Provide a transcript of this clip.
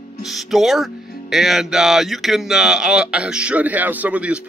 store, and you can, I should have some of these.